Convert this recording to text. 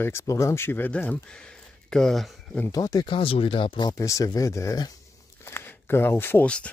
Explorăm și vedem că în toate cazurile aproape se vede că au fost.